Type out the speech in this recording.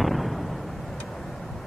(no speech)